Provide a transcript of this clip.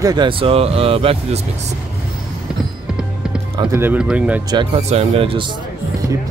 Okay guys, so back to the spins. Until they will bring my jackpot, so I'm gonna just keep